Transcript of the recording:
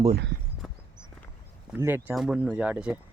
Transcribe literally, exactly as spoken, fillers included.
Black જાંબુનનું ઝાડ છે.